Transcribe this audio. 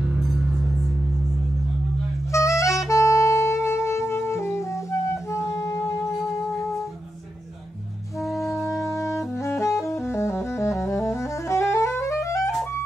(no speech)